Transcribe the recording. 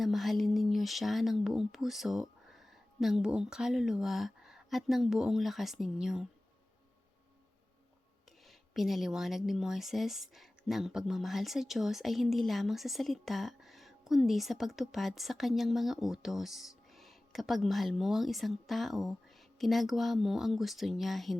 Na mahalin ninyo siya ng buong puso, ng buong kaluluwa, at ng buong lakas ninyo. Pinaliwanag ni Moises na ang pagmamahal sa Diyos ay hindi lamang sa salita, kundi sa pagtupad sa kanyang mga utos. Kapag mahal mo ang isang tao, ginagawa mo ang gusto niya,